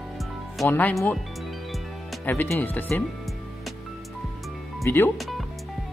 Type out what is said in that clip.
For night mode, everything is the same. Video.